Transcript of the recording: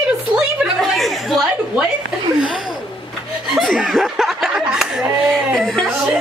Asleep and I'm like, blood? What?